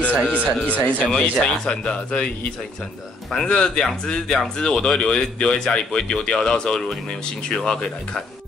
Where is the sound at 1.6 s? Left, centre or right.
Left.